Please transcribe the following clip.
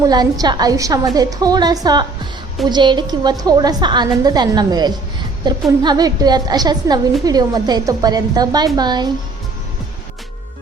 मुलांच्या आयुष्यामध्ये थोडासा उजेड किंवा थोडासा आनंद त्यांना मिळेल. तर पुन्हा भेटूयात अशाच नवीन व्हिडिओमध्ये. तोपर्यंत बाय बाय.